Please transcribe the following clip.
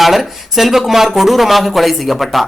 செல்வகுமார் கொடூரமாக கொலை செய்யப்பட்டார்.